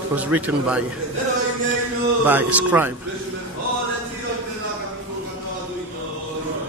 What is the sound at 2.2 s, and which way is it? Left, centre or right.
Speech, centre.